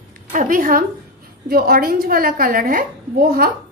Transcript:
अभी हम जो ऑरेंज वाला कलर है वो हम